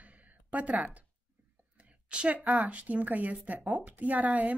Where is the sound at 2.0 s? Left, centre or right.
Right.